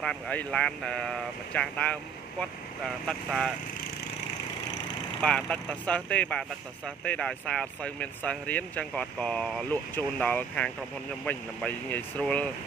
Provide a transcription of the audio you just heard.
កៅអីឡានម្ចាស់ដើមគាត់ដឹកតែបាទដឹកតែសិស្សទេបាទដឹកតែសិស្សទេដោយសារអត់សូវមានសិស្សរៀនអញ្ចឹងគាត់ក៏លក់ជូនដល់ខាងក្រុមហ៊ុនខ្ញុំវិញដើម្បីងាយស្រួល។